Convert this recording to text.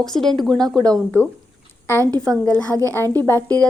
Accident ಗುಣ ಕೂಡ ಉಂಟು. ಆ್ಯಂಟಿ ಫಂಗಲ್ ಹಾಗೆ ಆ್ಯಂಟಿ ಬ್ಯಾಕ್ಟೀರಿಯಲ್.